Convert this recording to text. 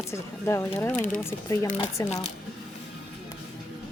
29 гривень, досить приємна ціна.